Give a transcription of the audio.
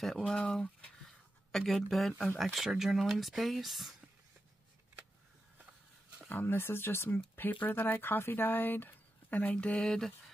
Fitwell a good bit of extra journaling space. This is just some paper that I coffee dyed, and I did